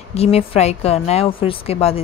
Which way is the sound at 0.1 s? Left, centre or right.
Left.